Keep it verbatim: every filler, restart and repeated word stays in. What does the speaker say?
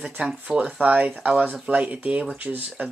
The tank four to five hours of light a day, which is a